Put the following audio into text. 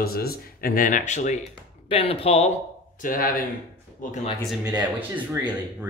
And then actually bend the pole to have him looking like he's in midair, which is really,